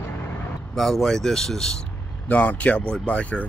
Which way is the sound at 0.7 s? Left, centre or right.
Centre.